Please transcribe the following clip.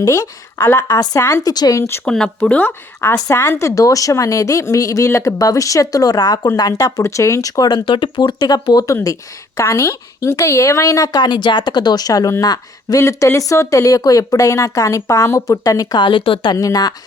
అలా ఆ శాంతి చేయించుకున్నప్పుడు ఆ శాంతి దోషం అనేది వీళ్ళకి భవిష్యత్తులో రాకుండా, అంటే అప్పుడు చేయించుకోవడంతో పూర్తిగా పోతుంది. కానీ ఇంకా ఏమైనా కానీ జాతక దోషాలున్నా, వీళ్ళు తెలుసో తెలియకో ఎప్పుడైనా కానీ పాము పుట్టని కాలుతో తన్నినా,